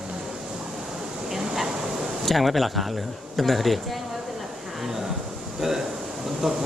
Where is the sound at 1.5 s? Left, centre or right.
Centre.